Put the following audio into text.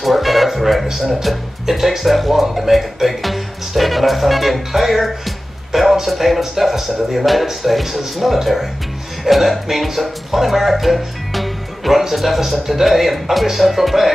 Work at Arthur Andersen, it takes that long to make a big statement. I found the entire balance of payments deficit of the United States is military. And that means that when America runs a deficit today and other central banks